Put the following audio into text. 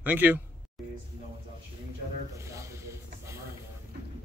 Thank you. No one's out shooting each other, but God forbid it's the summer and then.